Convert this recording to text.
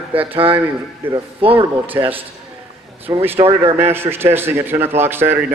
At that time, he did a formidable test. So when we started our Masters testing at 10 o'clock Saturday